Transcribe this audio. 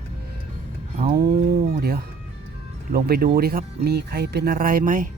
เอาเดี๋ยว ลงไปดูดิครับ มีใครเป็นอะไรไหม